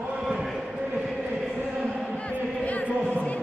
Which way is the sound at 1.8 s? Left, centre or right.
Left.